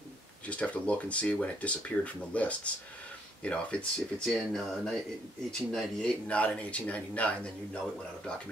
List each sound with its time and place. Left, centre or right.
0.5 s speech: centre